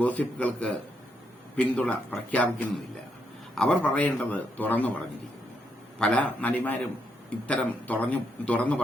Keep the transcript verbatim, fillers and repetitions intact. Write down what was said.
ഗോസിപ്പുകൾക്ക് പിന്തുണ പ്രഖ്യാപിക്കുന്നുമില്ല. അവർ പറയേണ്ടത് തുറന്നു പറഞ്ഞിരിക്കുന്നു. പല നടിമാരും ഇത്തരം തുറന്നു തുറന്നു.